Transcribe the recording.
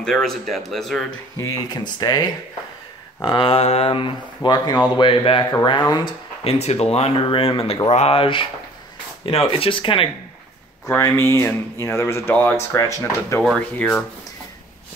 There is a dead lizard. He can stay. Walking all the way back around into the laundry room and the garage. You know, it's just kind of grimy, and, you know, there was a dog scratching at the door here.